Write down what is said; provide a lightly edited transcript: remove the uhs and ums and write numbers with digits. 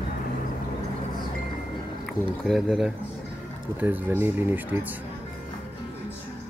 Cu încredere puteți veni liniștiți.